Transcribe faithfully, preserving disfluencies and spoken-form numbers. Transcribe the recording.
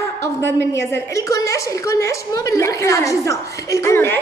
أفضل من يزن. الكل ليش؟ الكل ليش؟ مو بالركلات جزاء، الكل ليش؟